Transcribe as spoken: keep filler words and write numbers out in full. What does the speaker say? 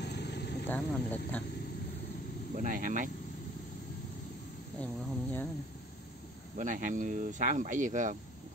Tám âm lịch hả? Bữa nay hai mấy? Em cũng không nhớ nữa. Bữa nay hai mươi sáu, hai mươi bảy gì phải không?